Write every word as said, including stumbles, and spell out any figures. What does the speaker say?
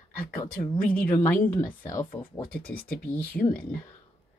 I've got to really remind myself of what it is to be human.